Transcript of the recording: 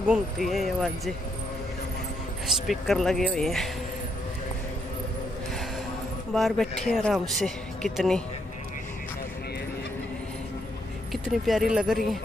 घूमती है ये आवाज़ें, स्पीकर लगे हुए हैं। बाहर बैठी है आराम से, कितनी कितनी प्यारी लग रही है।